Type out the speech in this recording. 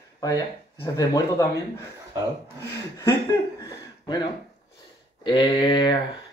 Vaya, se hace muerto también. Claro. Bueno.